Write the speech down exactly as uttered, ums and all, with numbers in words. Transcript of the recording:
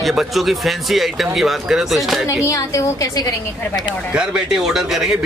ये बच्चों की फैंसी आइटम की बात करें तो इस टाइप की सर जो नहीं आते वो कैसे करेंगे घर बैठे ऑर्डर? घर बैठे ऑर्डर करेंगे।